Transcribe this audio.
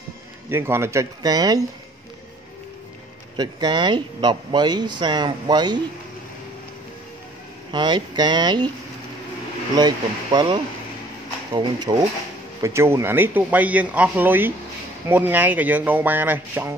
យើងគ្រាន់តែចុចផ្កាយ ចុចផ្កាយ1333ហើយផ្កាយលេខ7ទ្រុងជ្រូកបញ្ជូនអានេះទោះបីយើងអស់លុយមុនថ្ងៃក៏យើងដូរបានដែរចង់។